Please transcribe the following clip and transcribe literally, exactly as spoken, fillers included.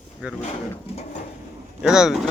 घरगुती. एक.